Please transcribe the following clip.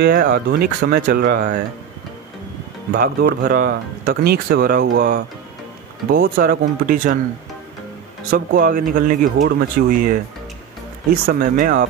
यह आधुनिक समय चल रहा है, भाग दौड़ भरा, तकनीक से भरा हुआ, बहुत सारा कंपटीशन, सबको आगे निकलने की होड़ मची हुई है। इस समय में आप।